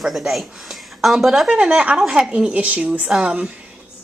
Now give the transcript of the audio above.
For the day. But other than that, I don't have any issues.